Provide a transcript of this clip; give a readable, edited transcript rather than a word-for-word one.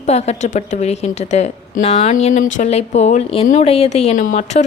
அகற்றப்பட்டு விடுகின்றது. நான் என்னும் சொல்லைப் போல் என்னுடையது எனும் மற்றொரு.